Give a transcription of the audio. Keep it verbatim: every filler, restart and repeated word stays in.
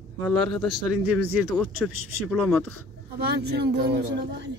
Vallahi arkadaşlar indiğimiz yerde ot çöp hiçbir şey bulamadık. Babam şunun boynuzuna bak hele.